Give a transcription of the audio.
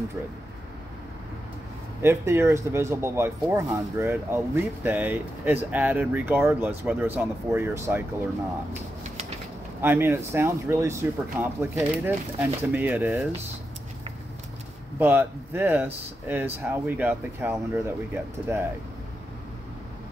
If the year is divisible by 400, a leap day is added regardless whether it's on the 4-year cycle or not. I mean, it sounds really super complicated, and to me it is, but this is how we got the calendar that we get today.